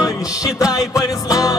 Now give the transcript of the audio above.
Считай, повезло.